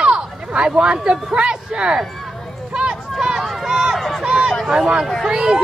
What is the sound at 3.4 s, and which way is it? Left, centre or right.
Run, centre.